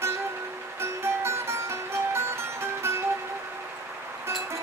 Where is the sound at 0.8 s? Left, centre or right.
Right.